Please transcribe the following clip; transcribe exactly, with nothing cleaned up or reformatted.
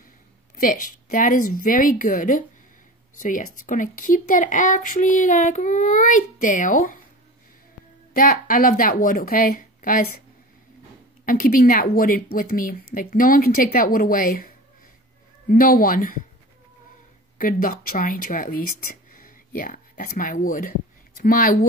Fish. That is very good. So yes, gonna keep that actually like right there. That, I love that wood, okay, guys? I'm keeping that wood in, with me. Like, no one can take that wood away. No one. Good luck trying to, at least. Yeah, that's my wood. It's my wood.